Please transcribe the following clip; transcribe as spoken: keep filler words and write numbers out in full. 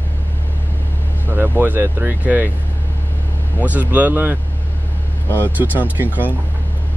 So that boy's at three K. What's his bloodline? Uh, two times King Kong.